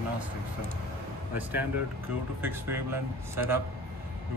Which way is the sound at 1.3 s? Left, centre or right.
Centre.